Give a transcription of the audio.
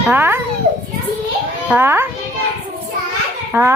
हाँ हाँ।